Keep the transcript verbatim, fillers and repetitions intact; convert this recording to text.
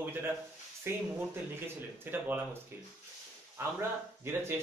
কবিতাটা সেই মুহূর্তে লিখেছিলেন সেটা বলা মুশকিল। আমরা যেটা চেষ্টা।